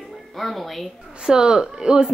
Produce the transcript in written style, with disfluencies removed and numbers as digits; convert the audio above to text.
Normally. So it was.